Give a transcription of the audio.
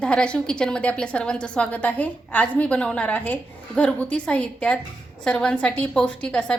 धाराशिव किचनमध्ये आपल्या सर्वांचं स्वागत आहे. आज मी बनवणार आहे घरगुती साहित्यात सर्वांसाठी पौष्टिक असा.